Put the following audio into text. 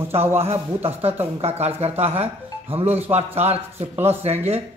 पहुंचा हुआ है, बूथ स्तर तक उनका कार्यकर्ता है। हम लोग इस बार 4 से प्लस जाएंगे।